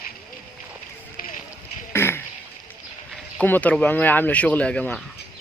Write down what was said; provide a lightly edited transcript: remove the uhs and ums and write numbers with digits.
كومة 400 عاملة شغل يا جماعة.